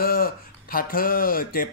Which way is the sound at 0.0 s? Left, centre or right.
Left.